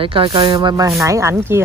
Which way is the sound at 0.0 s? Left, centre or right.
Centre.